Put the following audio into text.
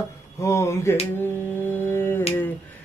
होंगे।